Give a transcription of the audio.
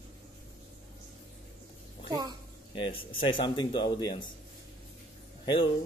Okay. Yeah. Yes. Say something to audience. Hello.